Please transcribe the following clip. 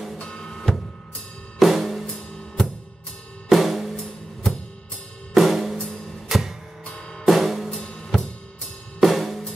(no speech)